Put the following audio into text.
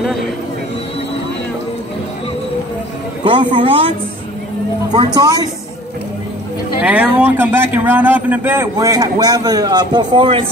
Going for once, for twice. And everyone come back and round up in a bit. We have a performance.